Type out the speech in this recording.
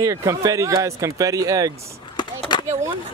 Here, confetti, guys, confetti eggs. Hey, can I get one?